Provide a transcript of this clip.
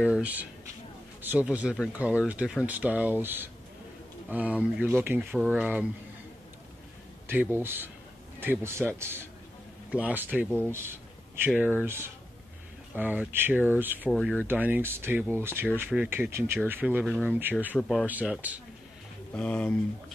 Chairs, sofas, different colors, different styles. You're looking for tables, table sets, glass tables, chairs, chairs for your dining tables, chairs for your kitchen, chairs for your living room, chairs for bar sets.